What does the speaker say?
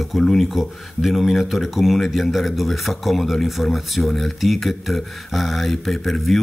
Con l'unico denominatore comune di andare dove fa comodo l'informazione, al ticket, ai pay per view.